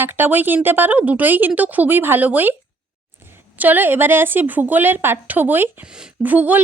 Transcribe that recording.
একটা বই কিনতে পারো, দুটোই কিন্তু খুবই ভালো বই। চলো এবারে আসি ভূগোলের পাঠ্য বই। ভূগোল।